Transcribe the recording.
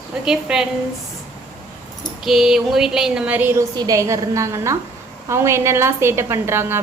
Okay friends, okay, உங்கள் வீட்டில் இந்த மாதிரி ரோசி டைகர் இருந்தாங்கன்னா அவங்க என்னெல்லாம் சேட்டை பண்ணுறாங்க.